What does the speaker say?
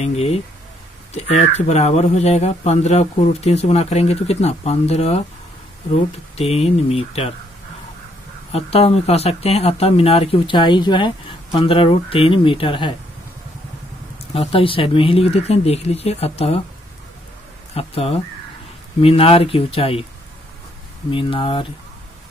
तो h बराबर हो जाएगा 15 को √3 से गुना करेंगे तो कितना 15 √3 मीटर। अतः हम कह सकते हैं अतः मीनार की ऊंचाई जो है 15 √3 मीटर है। अतः इस साइड में ही लिख देते हैं, देख लीजिए। अतः मीनार की ऊंचाई, मीनार।